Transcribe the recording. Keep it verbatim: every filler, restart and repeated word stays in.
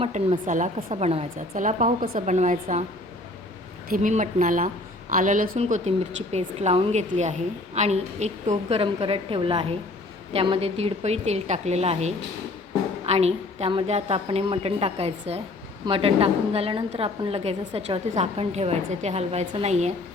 मटण मसाला कसा बनवायचा, चला पाहू कसा बनवायचा. इथे मी मटणाला आलं लसूण कोथिंबीरची पेस्ट लावून घेतली आहे आणि एक टोप गरम करत ठेवला आहे. त्यामध्ये दीड पळी तेल टाकलेलं आहे आणि त्यामध्ये आता आपण हे मटण टाकायचं आहे. मटण टाकून झाल्यानंतर आपण लगेचच त्याच्यावरती झाकण ठेवायचं आहे, ते हलवायचं नाही आहे.